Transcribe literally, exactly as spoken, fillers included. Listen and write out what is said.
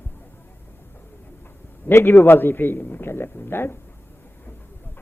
Ne gibi vazifeyi mükellefim der?